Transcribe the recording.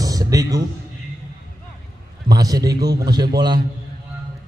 Digu. Masih Digu menguasai bola.